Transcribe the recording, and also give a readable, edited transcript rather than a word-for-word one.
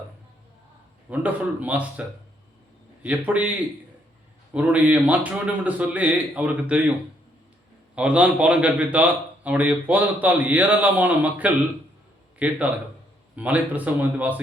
Wonderful master. எப்படி ஒருவனுடைய மாற்ற வேண்டும் என்று சொல்லி அவருக்கு தெரியும். அவர்தான் பாடம் கற்பித்தார். அவருடைய போதகத்தால் ஏராளமான மக்கள் கேட்டார்கள். மலை பிரசங்கம் வந்து வாசி.